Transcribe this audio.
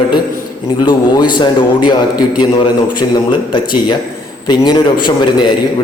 Include voice and audio activity എന്ന് പറയുന്ന option നമ്മൾ ടച്ച് ചെയ്യുക. അപ്പോൾ ഇങ്ങനെ ഒരു ഓപ്ഷൻ വരുന്നതായിരിക്കും.